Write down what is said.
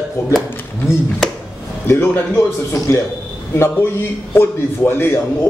Problème nini lelo nalingi oyebisa biso clair, naboyi odévoile yango.